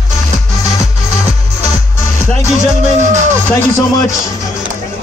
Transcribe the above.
Thank you, gentlemen. Thank you so much.